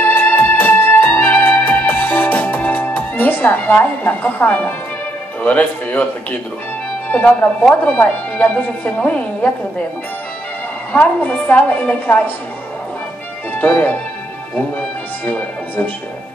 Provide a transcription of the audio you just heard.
Ніжна, лагідна, кохана. Товариська і от такий друг. Це добра подруга, і я дуже ціную її як людину. Гарна, весела і найкраща. Виктория умная, красивая, отзывчивая.